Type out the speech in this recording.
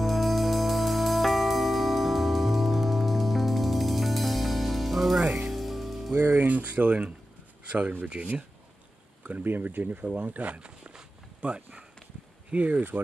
All right, we're still in Southern Virginia. Going to be in Virginia for a long time. But here is what